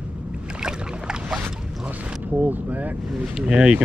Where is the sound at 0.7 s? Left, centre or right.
Centre.